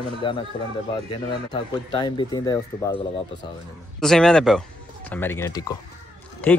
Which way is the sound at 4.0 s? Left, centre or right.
Centre.